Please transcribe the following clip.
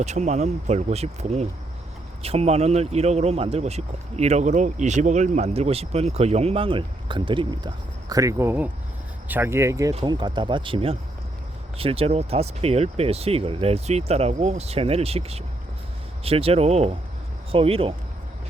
1,000만 원 벌고 싶고 1,000만 원을 1억으로 만들고 싶고 1억으로 20억을 만들고 싶은 그 욕망을 건드립니다. 그리고 자기에게 돈 갖다 바치면 실제로 5배, 10배의 수익을 낼 수 있다라고 세뇌를 시키죠. 실제로 허위로.